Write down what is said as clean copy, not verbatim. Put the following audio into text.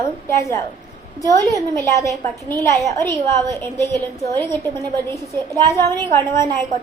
രാജാവും. ജോലിയൊന്നുമില്ലാതെ പട്ടിണിയിലായ ഒരു യുവാവ് എന്തെങ്കിലും ജോലി കിട്ടുമെന്ന് പ്രതീക്ഷിച്ച് രാജാവിനെ കാണുവാനായി.